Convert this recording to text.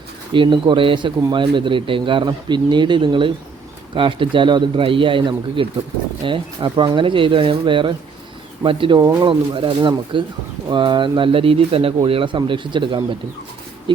വീണ്ടും കുറേശ്ശെ കുമ്മായം വെതറിയിട്ടേക്കും. കാരണം പിന്നീട് നിങ്ങൾ കാഷ്ടിച്ചാലും അത് ഡ്രൈ ആയി നമുക്ക് കിട്ടും. അപ്പോൾ അങ്ങനെ ചെയ്ത് കഴിയുമ്പോൾ വേറെ മറ്റ് രോഗങ്ങളൊന്നും വരാതെ നമുക്ക് നല്ല രീതിയിൽ തന്നെ കോഴികളെ സംരക്ഷിച്ചെടുക്കാൻ പറ്റും. ഈ